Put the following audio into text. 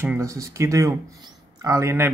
Da se skidaju, ali je ne.